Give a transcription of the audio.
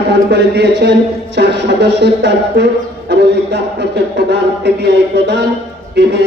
গঠন করে দিয়েছেন 4 সদস্যের টাস্কফোর্স এবং এই টাস্কফোর্সের প্রধান পিবিআই প্রধান। পিবিআই।